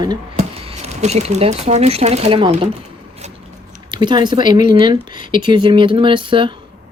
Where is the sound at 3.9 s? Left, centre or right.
Centre.